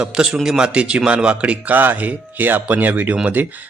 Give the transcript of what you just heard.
सप्तशृंगी मातेची मान वाकडी का आहे हे आपण या व्हिडिओमध्ये.